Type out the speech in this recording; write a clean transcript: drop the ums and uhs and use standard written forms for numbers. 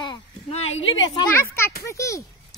না, এগুলি বেচা। গাছ কাটবে কি?